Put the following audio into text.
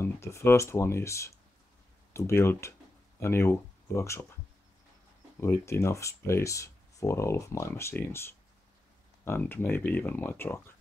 And the first one is to build a new workshop with enough space for all of my machines and maybe even my truck.